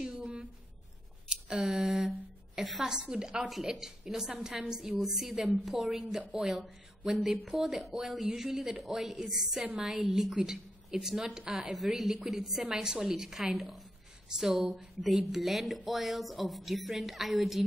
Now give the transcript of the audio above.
To a fast food outlet, you know, sometimes you will see them pouring the oil. When they pour the oil, usually that oil is semi-liquid. It's not a very liquid, it's semi-solid kind of. So they blend oils of different iodine.